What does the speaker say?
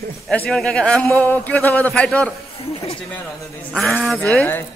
एसटीम्यान काका, आम्मो के हो तपाईँ त फाइटर आज है।